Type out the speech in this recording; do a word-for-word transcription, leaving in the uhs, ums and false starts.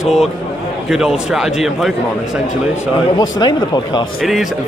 Talk good old strategy and Pokemon, essentially. So, And what's the name of the podcast? It is.